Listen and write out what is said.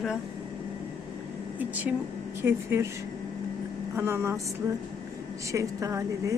İçim kefir, ananaslı, şeftalili.